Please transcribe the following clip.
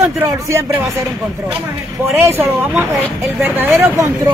Control siempre va a ser un control. Por eso lo vamos a ver, el verdadero control.